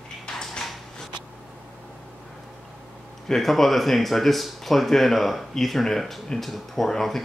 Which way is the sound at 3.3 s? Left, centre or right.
Centre.